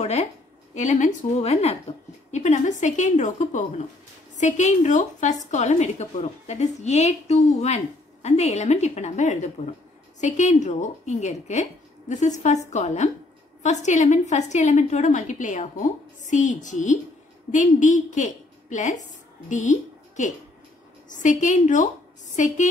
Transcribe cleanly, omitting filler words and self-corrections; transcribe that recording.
Elements ஓவர்னு அர்த்தம். இப்போ நம்ம செகண்ட் ரோக்கு போகணும். Second row first column எடுக்க போறோம். That is A21 அந்த எலிமெண்ட் இப்போ நம்ம எழுத போறோம். செகண்ட் ரோ இங்க இருக்கு. This is first column. First element first எலிமெண்டோட multiply ஆகும், CG, then DK plus DK. Second row second.